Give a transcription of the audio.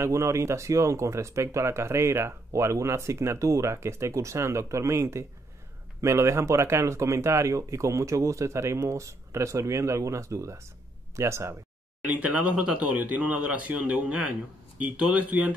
Alguna orientación con respecto a la carrera o alguna asignatura que esté cursando actualmente, me lo dejan por acá en los comentarios y con mucho gusto estaremos resolviendo algunas dudas. Ya saben. El internado rotatorio tiene una duración de un año y todo estudiante